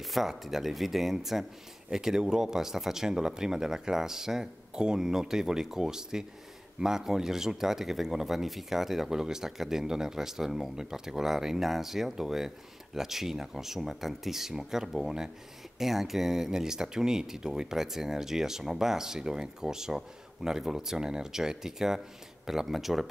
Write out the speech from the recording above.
Fatti dalle evidenze è che l'Europa sta facendo la prima della classe con notevoli costi, ma con gli risultati che vengono vanificati da quello che sta accadendo nel resto del mondo, in particolare in Asia, dove la Cina consuma tantissimo carbone, e anche negli Stati Uniti, dove i prezzi dell'energia sono bassi, dove è in corso una rivoluzione energetica per la maggiore